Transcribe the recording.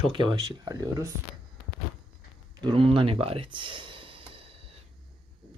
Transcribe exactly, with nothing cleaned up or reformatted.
Çok yavaş ilerliyoruz. Durum bundan ibaret.